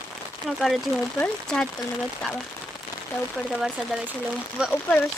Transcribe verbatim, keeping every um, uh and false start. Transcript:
નકર હજી હું ઉપર જાત તમને બતાવવા. તો ઉપર તો વરસાદ આવે છે, એટલે હું ઉપર.